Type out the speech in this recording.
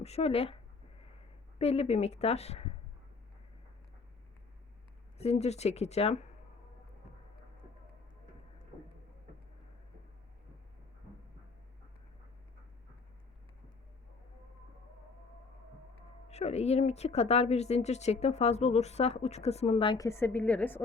Şöyle belli bir miktar zincir çekeceğim. Şöyle 22 kadar bir zincir çektim. Fazla olursa uç kısmından kesebiliriz.